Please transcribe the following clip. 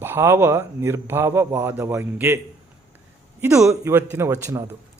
ಭಾವ ನಿರ್ಭಾವವಾದವಂಗೆ. ಇದು ಇವತ್ತಿನ ವಚನ ಅದು.